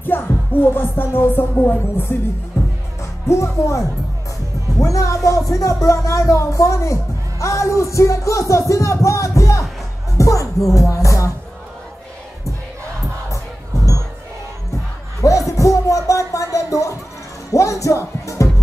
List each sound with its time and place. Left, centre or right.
0.0 s music: left
3.3 s speech: left
15.2 s music: left
17.5 s speech: left